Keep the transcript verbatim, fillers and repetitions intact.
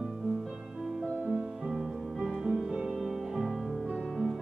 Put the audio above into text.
(no speech)